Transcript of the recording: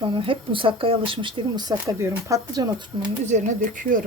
Hep musakkaya alışmış dedim, musakka diyorum. Patlıcan oturtmanın üzerine döküyorum.